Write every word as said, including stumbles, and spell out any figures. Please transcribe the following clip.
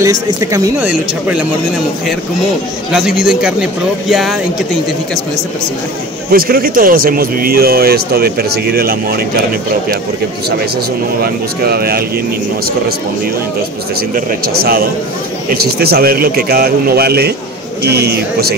Este camino de luchar por el amor de una mujer, ¿cómo lo has vivido en carne propia? ¿En qué te identificas con este personaje? Pues creo que todos hemos vivido esto de perseguir el amor en carne propia, porque pues a veces uno va en búsqueda de alguien y no es correspondido, entonces pues te sientes rechazado. El chiste es saber lo que cada uno vale y pues